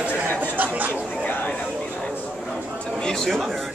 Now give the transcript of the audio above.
He's in there.